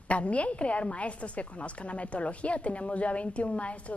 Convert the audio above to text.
También crear maestros que conozcan la metodología. Tenemos ya 21 maestros.